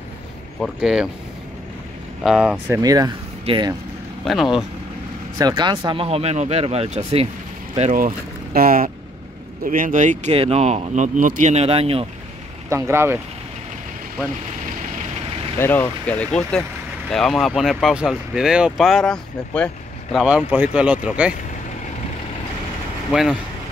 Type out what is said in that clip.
Porque se mira que, bueno, se alcanza más o menos ver, ¿va?, el chasis, pero estoy viendo ahí que no tiene daño tan grave. Bueno, espero que les guste. Le vamos a poner pausa al video para después grabar un poquito del otro, ¿ok? Bueno.